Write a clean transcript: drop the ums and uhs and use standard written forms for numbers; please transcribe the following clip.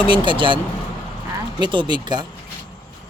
Inumin ka dyan? Ha? May tubig ka?